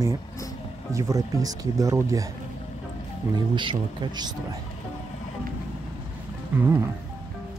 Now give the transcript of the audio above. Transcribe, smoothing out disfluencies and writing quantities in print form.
Европейские дороги наивысшего качества.